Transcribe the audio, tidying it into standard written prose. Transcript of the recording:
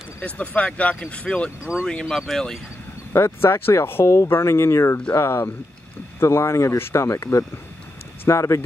It's the fact that I can feel it brewing in my belly. That's actually a hole burning in the lining of your stomach, but it's not a big